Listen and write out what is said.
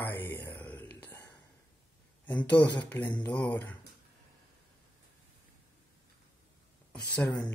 En todo su esplendor. Observen.